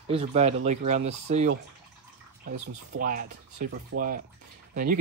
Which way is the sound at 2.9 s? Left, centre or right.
Right.